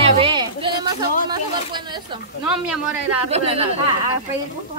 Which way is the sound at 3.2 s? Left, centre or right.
Centre.